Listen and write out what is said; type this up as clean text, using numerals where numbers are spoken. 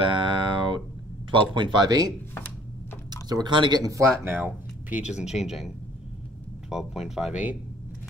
About 12.58. So we're kind of getting flat now. pH isn't changing. 12.58.